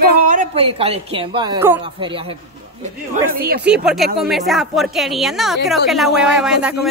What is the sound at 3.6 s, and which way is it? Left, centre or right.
Speech, centre.